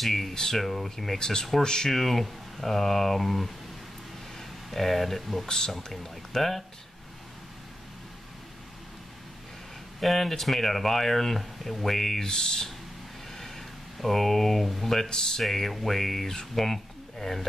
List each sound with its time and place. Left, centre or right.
0.0 s speech: centre
0.3 s speech: centre
0.6 s speech: centre; by 1.9 s left
1.9 s speech: centre
4.6 s speech: centre
5.8 s speech: centre
9.9 s speech: centre
12.3 s speech: centre
13.3 s a sound: centre
15.0 s speech: left
15.4 s speech: centre